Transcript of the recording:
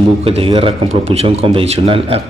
Buque de guerra con propulsión convencional.